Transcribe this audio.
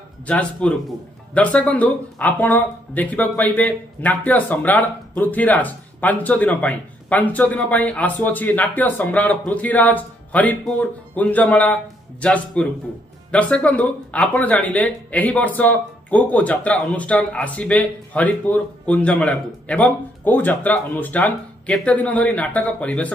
ଯାଜପୁରକୁ। ଦର୍ଶକ ବନ୍ଧୁ, ଆପଣ ଦେଖିବାକୁ ପାଇବେ ନାଟ୍ୟ ସମ୍ରାଟ ପୃଥ୍ୱୀରାଜ 5 ଦିନ ପାଇଁ। 5 ଦିନ ପାଇଁ ଆସୁଅଛି ନାଟ୍ୟ ସମ୍ରାଟ ପୃଥ୍ୱୀରାଜ ହରିପୁର କୁଞ୍ଜମେଳା ଯାଜପୁରକୁ। ଦର୍ଶକ ବନ୍ଧୁ, ଆପଣ ଜାଣିଲେ ଏହି ବର୍ଷ କୋଉ କୋଉ ଯାତ୍ରା ଅନୁଷ୍ଠାନ ଆସିବେ ହରିପୁର କୁଞ୍ଜମେଳାକୁ ଏବଂ କୋଉ ଯାତ୍ରା ଅନୁଷ୍ଠାନ କେତେ ଦିନ ଧରି ନାଟକ ପରିବେଷଣ।